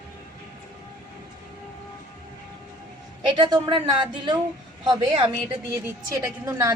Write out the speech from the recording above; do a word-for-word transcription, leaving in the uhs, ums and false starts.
এটা তোমরা না দিলেও হবে, আমি এটা দিয়ে দিচ্ছি। এটা কিন্তু না।